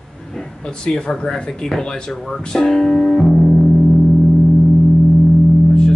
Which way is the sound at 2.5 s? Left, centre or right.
Centre.